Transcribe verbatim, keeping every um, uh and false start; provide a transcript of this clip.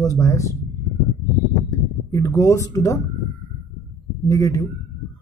Reverse bias, it goes to the negative.